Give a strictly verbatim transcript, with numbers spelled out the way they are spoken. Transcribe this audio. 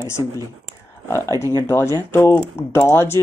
Simply I think ये Dodge है, तो डॉज।